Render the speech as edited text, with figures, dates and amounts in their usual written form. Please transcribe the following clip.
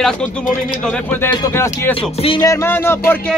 Con tu movimiento, después de esto quedas tieso. Sí, mi hermano, porque